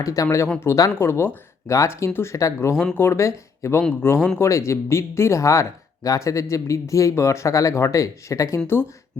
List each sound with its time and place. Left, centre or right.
0.0 s speech: left